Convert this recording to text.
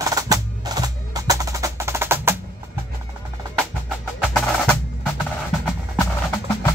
(no speech)